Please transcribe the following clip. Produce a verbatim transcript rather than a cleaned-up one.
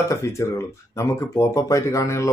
ഫീച്ചറുകളും നമുക്ക് പോപ്പപ്പ് ആയിട്ട് കാണാനുള്ള.